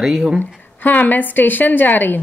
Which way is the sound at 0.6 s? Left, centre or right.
Left.